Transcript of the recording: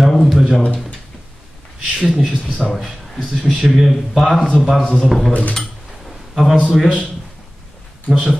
I powiedział: świetnie się spisałeś, jesteśmy z ciebie bardzo, bardzo zadowoleni. Awansujesz na szefa.